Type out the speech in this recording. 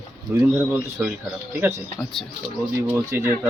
2 দিন ধরে বলছে শরীর খারাপ, ঠিক আছে? আচ্ছা। তো বৌদি বলছে যে।